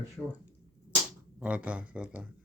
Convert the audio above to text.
Що? Отак, отак.